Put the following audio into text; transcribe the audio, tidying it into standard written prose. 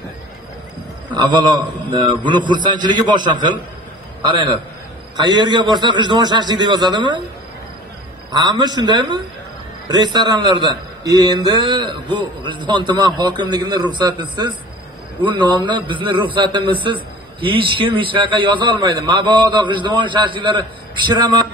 Avvalo buni xursandchiligi boshqa xil. Qaranglar. Qayerga borsa G'ijduvon shashlik deb yozadimi? Hamma shundaymi? Restoranlarda. Endi bu G'ijduvon tuman hokimligining ruxsatisiz, u nomni bizni ruxsatimizsiz hech kim hech qayerga yoza olmaydi. Mabodo G'ijduvon shashliklari pishiraman.